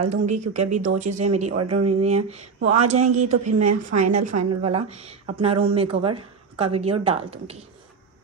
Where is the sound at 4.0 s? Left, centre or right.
Centre.